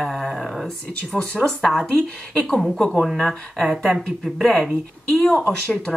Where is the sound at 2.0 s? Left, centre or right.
Centre.